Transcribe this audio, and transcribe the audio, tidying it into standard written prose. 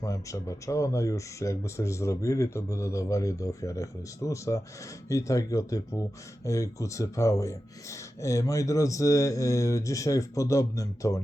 Mają przebaczone, już jakby coś zrobili, to by dodawali do ofiary Chrystusa i tego typu kucypały. Moi drodzy, dzisiaj w podobnym tonie.